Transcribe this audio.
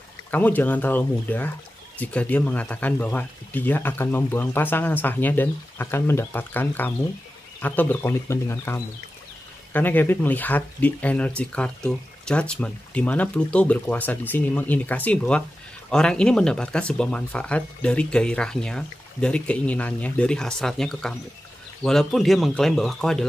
Kamu jangan terlalu mudah jika dia mengatakan bahwa dia akan membuang pasangan sahnya dan akan mendapatkan kamu atau berkomitmen dengan kamu. Karena Kevin melihat di energi kartu Judgment, di mana Pluto berkuasa di sini mengindikasi bahwa orang ini mendapatkan sebuah manfaat dari gairahnya, dari keinginannya, dari hasratnya ke kamu. Walaupun dia mengklaim bahwa kau adalah